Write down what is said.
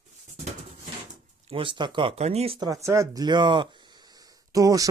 Ось така каністра. Це для того, щоб.